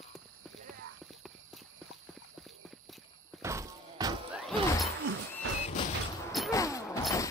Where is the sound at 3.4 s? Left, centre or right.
Centre.